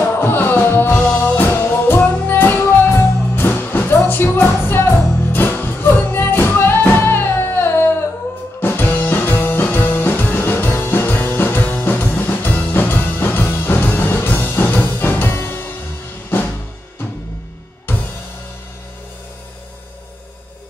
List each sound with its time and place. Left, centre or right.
0.0 s music: left
17.9 s music: left